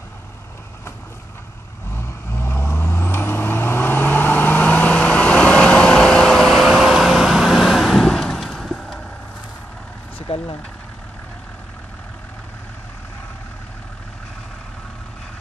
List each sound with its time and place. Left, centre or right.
1.9 s vehicle: left; by 9.0 s centre